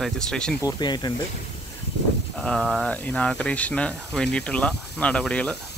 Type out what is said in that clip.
Registration പൂർത്തിയായിട്ടുണ്ട്. Inauguration വേണ്ടിയിട്ടുള്ള നടപടികൾ.